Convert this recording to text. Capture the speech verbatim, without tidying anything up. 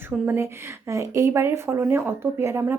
মানে এইবারের ফলনে অত পেয়ারা আমরা।